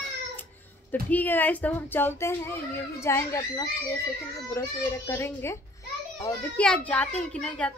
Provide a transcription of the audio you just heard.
तो ठीक है गाइस, तब हम चलते हैं, ये भी जाएंगे अपना फ्रेश होकर ब्रश वगैरह करेंगे। और देखिए आज जाते हैं कि नहीं जाते।